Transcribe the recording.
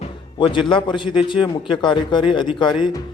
व जिल्हा परिषदेचे मुख्य कार्यकारी अधिकारी.